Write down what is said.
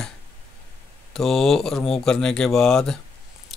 तो रिमूव करने के बाद।